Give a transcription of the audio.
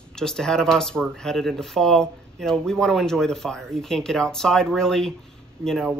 Just ahead of us, we're headed into fall. You know, we want to enjoy the fire. You can't get outside really. You know,